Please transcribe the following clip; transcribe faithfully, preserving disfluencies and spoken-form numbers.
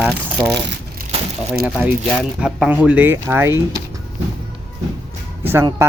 So, okay na tayo dyan. At panghuli ay isang